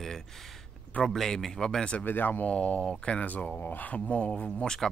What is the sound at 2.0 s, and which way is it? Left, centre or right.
Speech, left.